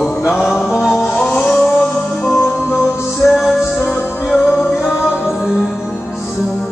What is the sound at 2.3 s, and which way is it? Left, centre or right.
Music, left.